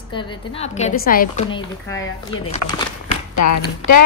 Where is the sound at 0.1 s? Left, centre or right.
Left.